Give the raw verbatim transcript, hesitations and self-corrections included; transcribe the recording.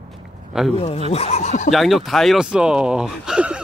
아이고, 양력 다 잃었어.